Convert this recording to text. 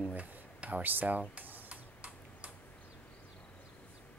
With ourselves.